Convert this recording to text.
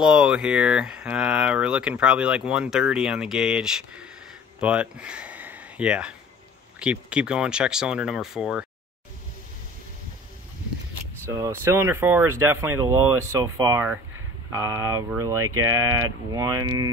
Low here. We're looking probably like 130 on the gauge, but yeah, keep going. Check cylinder number 4. So cylinder 4 is definitely the lowest so far. We're like at 1.